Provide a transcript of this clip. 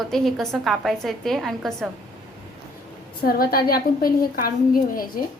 हे कसं कापायचं आहे ते आणि कसं. सर्वात आधी आपण पहिले हे काढून घेऊया.